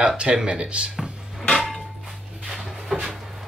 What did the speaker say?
About 10 minutes.